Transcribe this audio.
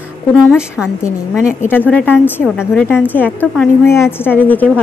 কোনো আমার শান্তি নেই, মানে এটা ধরে টানছে, ওটা ধরে টানছে, এক তো পানি হয়ে আছে চারিদিকে।